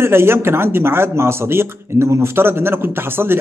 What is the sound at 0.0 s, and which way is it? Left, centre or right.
Speech, right.